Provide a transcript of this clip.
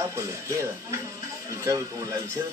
Pues le queda. En cambio, como la visera.